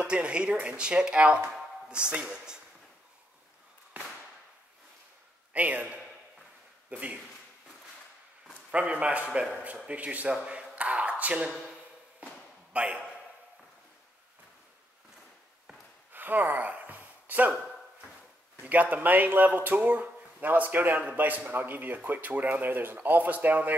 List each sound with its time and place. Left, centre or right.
0.0 s speech: centre
5.5 s a man's voice: right
8.7 s speech: right
10.3 s a sound: centre
12.7 s a man's voice: right
16.1 s gasp: right
18.6 s speech: right